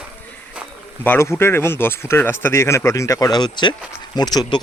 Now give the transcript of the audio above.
12 ফুটের এবং 10 ফুটের রাস্তা দিয়ে এখানে প্লটিংটা করা হচ্ছে। মোট 14।